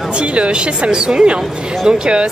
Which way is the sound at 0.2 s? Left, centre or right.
Right.